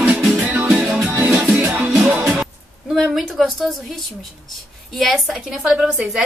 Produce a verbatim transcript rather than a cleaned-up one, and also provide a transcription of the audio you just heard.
Não é muito gostoso o ritmo, gente? E essa, que nem eu falei pra vocês,